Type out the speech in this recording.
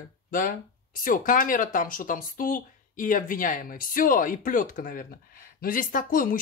Да? Все, камера там, что там, стул и обвиняемый. Все, и плетка, наверное. Но здесь такой мужчина.